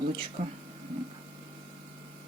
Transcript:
Яблучко.